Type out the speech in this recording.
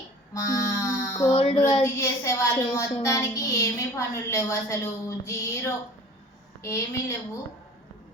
మా గోల్డ్ వృత్తి చేసే వాళ్ళు మొత్తానికి ఏమీ పనులు లేవు అసలు, జీరో, ఏమీ లేవు.